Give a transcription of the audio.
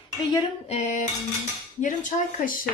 Ve yarım çay kaşığı.